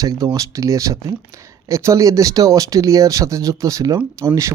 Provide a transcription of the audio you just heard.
একদম অস্ট্রেলিয়ার সাথে। অ্যাকচুয়ালি এই দেশটা অস্ট্রেলিয়ার সাথে যুক্ত ছিল। 1900।